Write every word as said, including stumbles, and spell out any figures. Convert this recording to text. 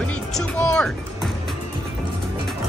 We need two more.